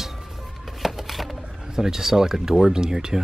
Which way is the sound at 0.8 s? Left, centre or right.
Centre.